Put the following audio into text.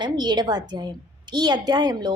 7వ అధ్యాయం. ఈ అధ్యాయంలో